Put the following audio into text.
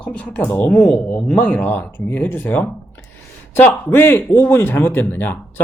컴퓨터 상태가 너무 엉망이라 좀 이해해 주세요. 자, 왜 5번이 잘못됐느냐? 자,